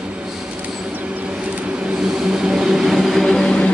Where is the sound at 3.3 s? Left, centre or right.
Centre.